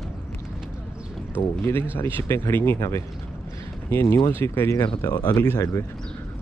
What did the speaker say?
तो ये देखिए सारी शिपें खड़ी हुई हैं यहाँ पे। ये न्यू अल सीफ का एरिया कहलाता है और अगली साइड पे।